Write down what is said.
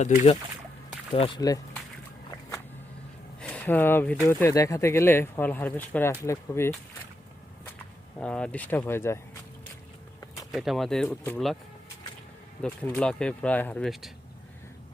দুজন। তো আসলে ভিডিওতে দেখাতে গেলে ফল হারভেস্ট করা আসলে খুবই ডিস্টার্ব হয়ে যায়। এটা আমাদের উত্তর ব্লক, দক্ষিণ ব্লকে প্রায় হারভেস্ট।